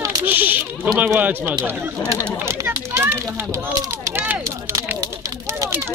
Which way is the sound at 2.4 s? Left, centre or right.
Right.